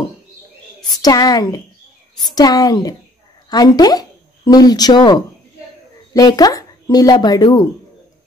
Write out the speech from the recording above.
Stand, stand అంటే నిల్చో లేక నిలబడు.